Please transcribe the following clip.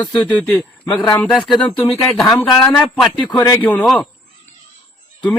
होती. मग रामदास कदम, तुम्ही काय घाम गाळा नाही पाठी खोऱ्या घेऊन हो. तुम्ही.